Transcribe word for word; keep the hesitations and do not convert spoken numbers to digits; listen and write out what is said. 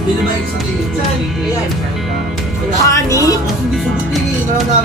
Honey? Hindi subutin.